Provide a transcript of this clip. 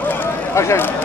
Dankscheen.